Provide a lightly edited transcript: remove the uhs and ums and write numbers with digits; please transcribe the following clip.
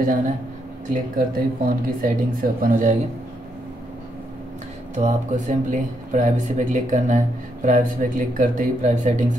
जाना है, क्लिक करते ही फ़ोन की सेटिंग्स ओपन हो जाएगी। तो आपको सिंपली प्राइवेसी पे क्लिक करना है। प्राइवेसी पे क्लिक करते ही प्राइवेसी सेटिंग्स।